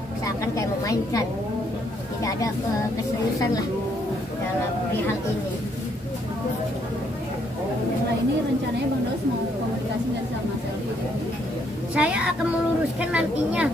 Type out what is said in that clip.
Seakan kayak memainkan, tidak ada keseriusan lah dalam perihal ini. Nah, ini rencananya Bang Daus mau komunikasi nggak sama Selvi? Saya akan meluruskan nantinya.